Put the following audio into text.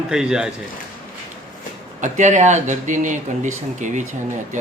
થઈ જાય છે. અત્યારે આ દર્દીની કન્ડિશન કેવી છે અને અત્યારે?